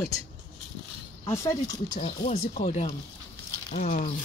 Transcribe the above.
I fed it with, what is it called?